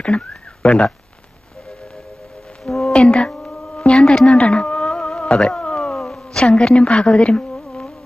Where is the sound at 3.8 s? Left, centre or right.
Left.